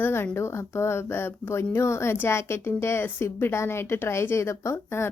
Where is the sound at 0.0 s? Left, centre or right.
Left.